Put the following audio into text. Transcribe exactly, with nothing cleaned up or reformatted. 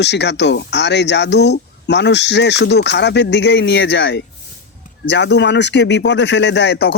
শিখাতো। আর এই জাদু মানুষরে শুধু খারাপের দিকেই নিয়ে যায়। জাদু মানুষকে বিপদে ফেলে দেয় তখন।